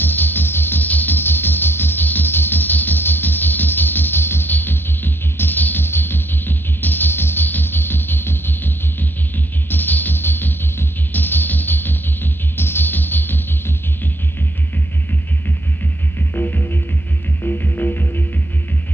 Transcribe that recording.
(no speech)